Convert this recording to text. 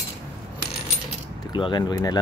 Kita keluarkan bahagian dalam.